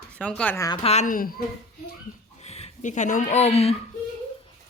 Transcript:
สองก้อน 5,000 มีขนมอม